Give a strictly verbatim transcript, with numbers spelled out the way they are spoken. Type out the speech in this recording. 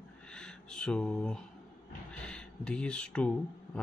So these two.